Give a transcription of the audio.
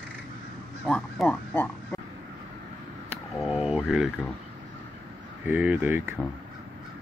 Oh, here they come. Here they come.